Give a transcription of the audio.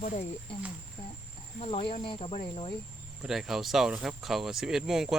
บ่ได้อันนั้นก็มาลอยเอาแน่ก็บ่ได้ลอย บ่ได้ข้าวเช้านะครับข้าวก็11โมงกว่า